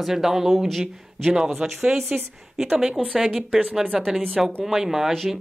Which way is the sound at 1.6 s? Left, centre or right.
Right.